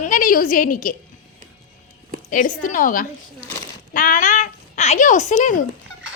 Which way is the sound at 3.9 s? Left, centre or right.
Left.